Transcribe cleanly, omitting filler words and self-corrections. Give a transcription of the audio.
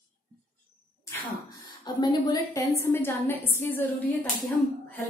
हाँ, अब मैंने बोला टेंस हमें जानना इसलिए जरूरी है ताकि हम हेल्प।